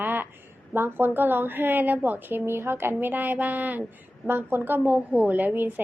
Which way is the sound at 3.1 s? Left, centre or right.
Right.